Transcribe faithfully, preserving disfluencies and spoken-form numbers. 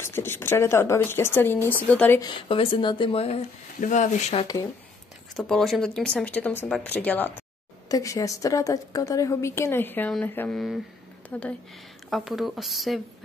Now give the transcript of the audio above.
Prostě když přijedete od babičky, jste líní si to tady pověsit na ty moje dva věšáky. Tak to položím, zatím sem, ještě to musím pak předělat. Takže já si teda teďka tady hobíky nechám, nechám tady a půjdu asi.